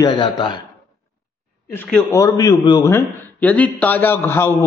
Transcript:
दिया जाता है। इसके और भी उपयोग हैं। यदि ताज़ा घाव हो।